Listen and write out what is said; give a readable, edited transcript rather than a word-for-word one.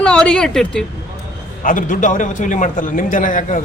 ನಾವು ಅವರಿಗೆ ಇಟ್ಟಿರ್ತೀವಿ. ಆದ್ರೂ ದುಡ್ಡು ಅವರೇ ವಸೂಲಿ ಮಾಡ್ತಾರಲ್ಲ, ನಿಮ್ಮ ಜನ ಯಾಕೆ?